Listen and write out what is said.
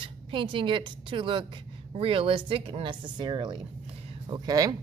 painting it to look realistic necessarily. Okay.